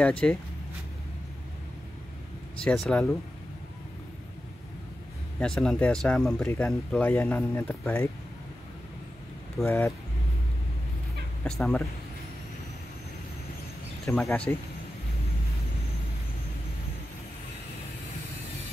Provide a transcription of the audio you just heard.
AC sehat selalu, yang senantiasa memberikan pelayanan yang terbaik buat customer. Terima kasih.